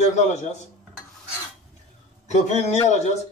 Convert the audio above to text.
Üzerine alacağız. Köpüğünü niye alacağız?